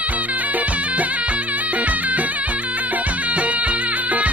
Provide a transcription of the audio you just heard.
(no speech)